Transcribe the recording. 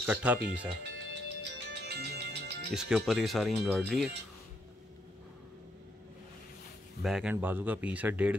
इकट्ठा पीस है, इसके ऊपर ये सारी एम्ब्रॉयडरी है। बैक एंड बाजू का पीस है, 1.5।